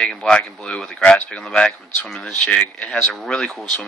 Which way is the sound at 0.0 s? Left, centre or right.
Centre.